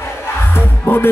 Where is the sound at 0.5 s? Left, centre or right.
Left.